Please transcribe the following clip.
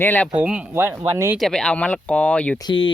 นี่แหละผมวันนี้จะไปเอามะละกออยู่ที่